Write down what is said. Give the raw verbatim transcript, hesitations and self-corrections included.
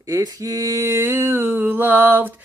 If you loved.